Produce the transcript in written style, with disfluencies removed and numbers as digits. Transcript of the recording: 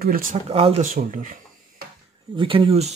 It will suck all the solder. We can use